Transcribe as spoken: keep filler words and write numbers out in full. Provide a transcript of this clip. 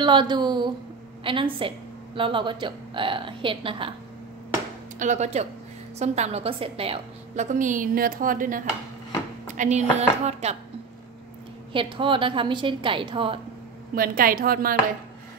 รอดูไอ้นั่นเสร็จแล้วเราก็จบเอ่อเห็ดนะคะ แล้วเราก็จบส้มตำเราก็เสร็จแล้ว แล้วก็มีเนื้อทอดด้วยนะคะ อันนี้เนื้อทอดกับเห็ดทอดนะคะ ไม่ใช่ไก่ทอด เหมือนไก่ทอดมากเลย